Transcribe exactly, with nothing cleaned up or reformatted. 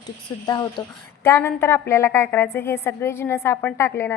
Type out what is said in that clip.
सुद्धा होतो. त्यानंतर आपल्याला काय करायचं, हे सगळे जिन्नस आपण टाकले ना.